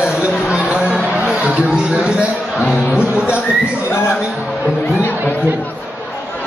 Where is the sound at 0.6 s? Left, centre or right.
Right.